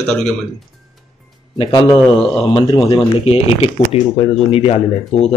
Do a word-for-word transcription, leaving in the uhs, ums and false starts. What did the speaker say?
तालुक्यामध्ये. नाही, काल अ, मंत्री महोदय म्हणले की एक एक कोटी रुपयाचा जो निधी आलेला आहे तो जर.